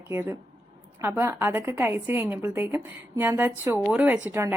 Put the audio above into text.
അപ്പോൾ അതൊക്കെ കഴിച്ച് കഴിഞ്ഞപ്പോഴത്തേക്കും ഞാൻ എന്താ ചോറ് വെച്ചിട്ടുണ്ടായിരുന്നു.